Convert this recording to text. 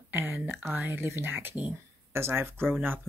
and I live in Hackney. As I've grown up.